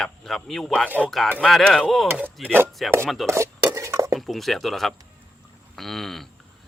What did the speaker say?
บครับมีโอกาสมาเด้อโอ้ทีเด็ดแสบของมันตัวละ มันปรุงแสบตัวละครับ